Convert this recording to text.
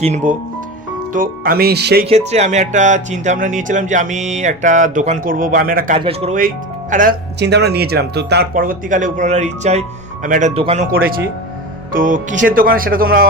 কিনবো। তো আমি সেই ক্ষেত্রে আমি একটা চিন্তাভাবনা নিয়েছিলাম যে আমি একটা দোকান করব বা আমি একটা কাজ বাজ করবো, এই একটা চিন্তাভাবনা নিয়েছিলাম। তো তার পরবর্তীকালে উপরওয়ালার ইচ্ছায় আমি একটা দোকানও করেছি। তো কিসের দোকান সেটা তোমরা